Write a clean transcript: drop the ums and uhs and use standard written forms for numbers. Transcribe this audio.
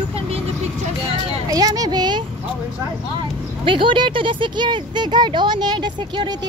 You can be in the picture. Yeah, maybe. Oh, inside. We go there to the security guard. Oh, near the security.